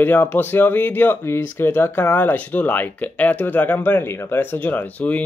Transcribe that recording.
Vediamo al prossimo video, vi iscrivete al canale, lasciate un like e attivate la campanellina per essere aggiornati sui